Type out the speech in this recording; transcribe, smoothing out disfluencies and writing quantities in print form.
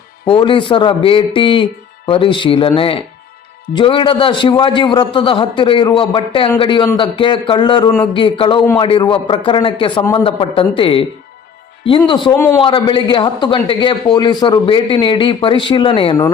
ಪೊಲೀಸರ ಭೇಟಿ, ಪರಿಶೀಲನೆ. ಜೋಯಿಡದ ಶಿವಾಜಿ ವೃತ್ತದ ಹತ್ತಿರ ಇರುವ ಬಟ್ಟೆ ಅಂಗಡಿಯೊಂದಕ್ಕೆ ಕಳ್ಳರು ನುಗ್ಗಿ ಕಳವು ಮಾಡಿರುವ ಪ್ರಕರಣಕ್ಕೆ ಸಂಬಂಧಪಟ್ಟಂತೆ ಇಂದು ಸೋಮವಾರ ಬೆಳಿಗ್ಗೆ 10 ಗಂಟೆಗೆ ಪೊಲೀಸರು ಭೇಟಿ ನೀಡಿ ಪರಿಶೀಲನೆಯನ್ನು.